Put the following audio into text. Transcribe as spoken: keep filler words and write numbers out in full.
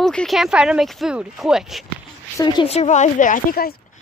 Go to the campfire to make food, quick, so we can survive there. I think I.